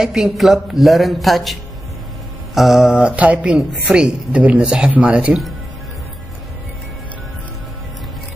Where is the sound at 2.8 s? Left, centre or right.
Centre.